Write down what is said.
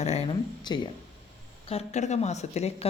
പാരായണം ചെയ്യാം. കർക്കിടക മാസത്തിലെ.